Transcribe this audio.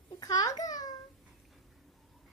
Cargo.